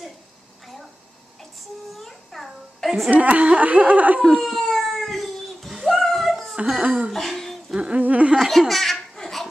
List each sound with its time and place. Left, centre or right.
2.0 s a sound: centre
3.1 s speech: right
4.4 s a sound: centre
6.5 s a sound: centre
6.8 s speech: right
7.1 s speech: centre
7.7 s humming: right
8.0 s speech: right
8.4 s belly laugh: centre